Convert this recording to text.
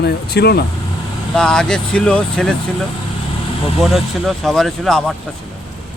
মানে ছিল না? না, আগে ছিল, ছেলে ছিল, বোনের ছিল, সবারই ছিল, আমারটা ছিল না।